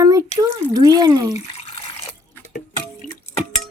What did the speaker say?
আমি একটু ধুয়ে নেই।